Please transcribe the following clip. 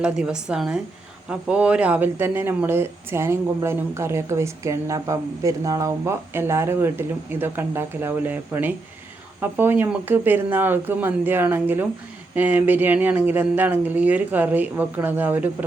ദിവസമാണ്. അപ്പോൾ രാവിലെ തന്നെ നമ്മൾ ചേനയും കുമ്പളനും കറിയൊക്കെ വെച്ചിട്ടുണ്ട്. അപ്പം പെരുന്നാളാവുമ്പോൾ എല്ലാവരുടെ വീട്ടിലും ഇതൊക്കെ ഉണ്ടാക്കലാവൂലേ പണി. അപ്പോൾ നമുക്ക് പെരുന്നാൾക്ക് മന്തിയാണെങ്കിലും ബിരിയാണി ആണെങ്കിലും എന്താണെങ്കിലും ഈ ഒരു കറി വെക്കണത് ആ ഒരു.